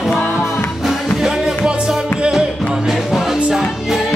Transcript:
Nan nenpòt sa m ye, nan nenpòt sa m ye.